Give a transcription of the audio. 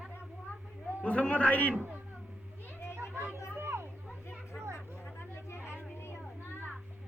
Mosammat Irin.